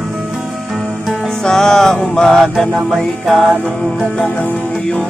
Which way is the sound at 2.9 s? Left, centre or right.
Centre.